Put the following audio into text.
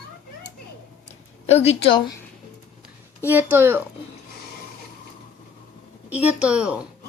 여기 있죠? 이게 떠요. 이게 떠요.